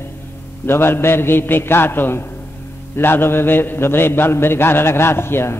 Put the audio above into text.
Dove alberga il peccato, là dove dovrebbe albergare la grazia.